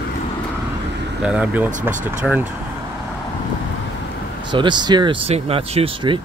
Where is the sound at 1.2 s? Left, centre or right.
Centre.